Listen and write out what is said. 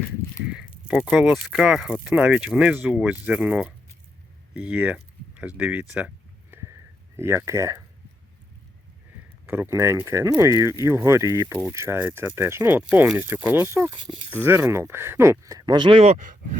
По колосках, от навіть внизу ось зерно є. Ось дивіться, яке крупненьке. Ну і вгорі, виходить, теж. Ну, от повністю колосок з зерном. Ну, можливо,